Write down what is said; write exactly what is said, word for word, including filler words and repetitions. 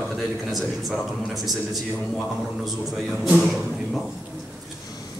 كذلك نتائج الفرق المنافسة التي يهمها أمر النزول فهي مهمة.